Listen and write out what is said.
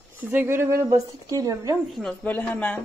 Size göre böyle basit geliyor biliyor musunuz? Böyle hemen.